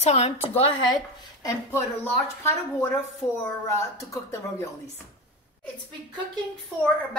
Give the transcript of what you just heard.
Time to go ahead and put a large pot of water for to cook the raviolis. It's been cooking for about